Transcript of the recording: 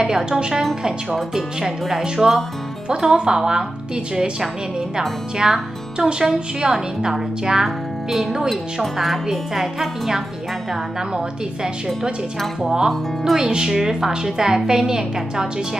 代表众生恳求顶圣如来说：“佛陀法王，弟子想念您老人家，众生需要您老人家，并录影送达远在太平洋彼岸的南无第三世多杰羌佛。”录影时，法师在悲念感召之下。